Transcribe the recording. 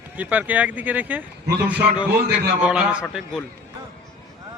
কিপারকে একদিকে রেখে প্রথম শট গোল দেখলাম আমরা। গড়ানো শটে গোল।